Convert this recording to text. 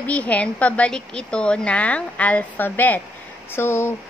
Sabihin, pabalik ito ng alphabet. So,